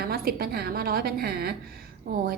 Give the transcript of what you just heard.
มา10ปัญหามา100ปัญหา โอ้ย